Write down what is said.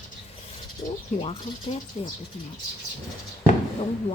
โอ้หัวเขาแซ่บๆเลยพี่น้อง ตรงหัว